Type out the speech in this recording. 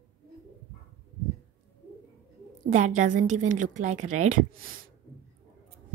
That doesn't even look like red.